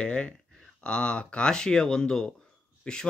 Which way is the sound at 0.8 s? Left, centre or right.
Left.